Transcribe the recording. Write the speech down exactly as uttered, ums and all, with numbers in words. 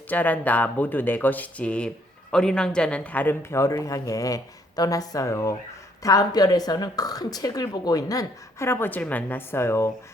숫자란다. 모두 내 것이지. 어린 왕자는 다른 별을 향해 떠났어요. 다음 별에서는 큰 책을 보고 있는 할아버지를 만났어요.